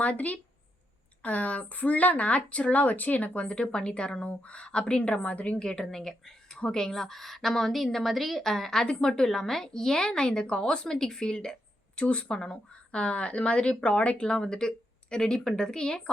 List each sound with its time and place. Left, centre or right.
0.0 s speech: left
5.5 s a woman's voice: centre
14.3 s a woman's voice: centre